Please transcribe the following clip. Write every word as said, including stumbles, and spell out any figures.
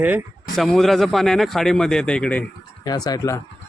हे समुद्राचं पाणी आहे ना, खाडीमध्ये येतं इकडे या साईडला.